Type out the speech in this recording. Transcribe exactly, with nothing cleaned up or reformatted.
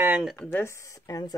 And this ends